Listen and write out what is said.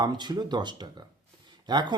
দাম ছিল 10 টাকা। এখন।